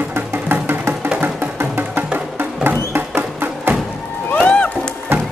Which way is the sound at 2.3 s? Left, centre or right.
Right.